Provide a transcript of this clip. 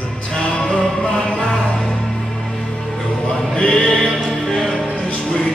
The time of my life, no, I never felt this way.